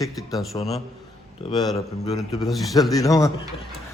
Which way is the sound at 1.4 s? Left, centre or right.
Centre.